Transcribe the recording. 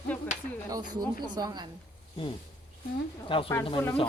เจ้าก็ซื้อ 90 คือสองอัน 90 ทำไมมีสอง